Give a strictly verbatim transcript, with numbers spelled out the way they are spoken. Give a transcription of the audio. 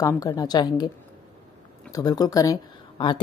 काम करना चाहेंगे तो बिल्कुल करें। आर्थिक।